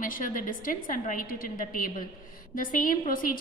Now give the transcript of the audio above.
Measure the distance and write it in the table. The same procedure.